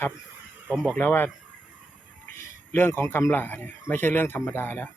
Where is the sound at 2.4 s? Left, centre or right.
Left.